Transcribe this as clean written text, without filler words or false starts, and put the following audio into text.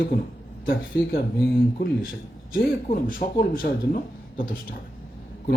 কোনো তাকফিকা মিন কুল্লি শাই, যে কোনো সকল বিষয়ের জন্য যথেষ্ট হবে। কোনো।